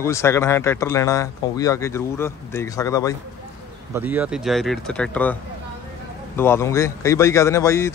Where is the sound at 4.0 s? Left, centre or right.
Centre.